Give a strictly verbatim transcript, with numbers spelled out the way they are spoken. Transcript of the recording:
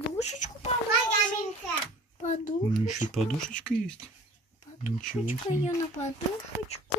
Подушечку положим. Подушечку. У нее еще и подушечка есть. Ничего себе. Ее на подушечку.